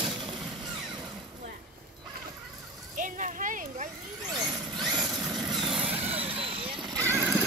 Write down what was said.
Where? In the home, like we do.